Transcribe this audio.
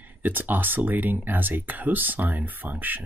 It's oscillating as a cosine function.